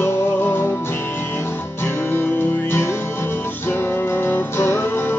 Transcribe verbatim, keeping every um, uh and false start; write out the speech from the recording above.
Love me? Do you, surfer?